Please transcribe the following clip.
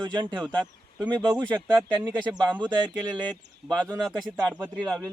नियोजन ठेवतात. तुम्ही बघू शकता त्यांनी कसे बांबू तयार केलेले आहेत, बाजूना कशी ताडपत्री लावलेली.